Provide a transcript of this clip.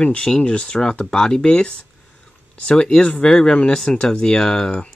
Changes throughout the body base. So it is very reminiscent of the